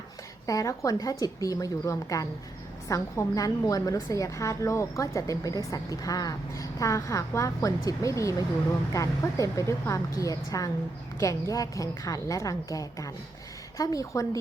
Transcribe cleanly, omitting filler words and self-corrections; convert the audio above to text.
แต่ละคนถ้าจิตดีมาอยู่รวมกัน สังคมนั้นมวลมนุษยชาติโลกก็จะเต็มไปด้วยสันติภาพ ถ้าหากว่าคนจิตไม่ดีมาอยู่รวมกัน ก็เต็มไปด้วยความเกลียดชัง แก่งแยกแข่งขันและรังแกกัน ถ้ามีคน